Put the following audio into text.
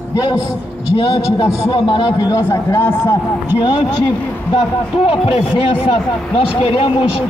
Deus, diante da sua maravilhosa graça, diante da tua presença, nós queremos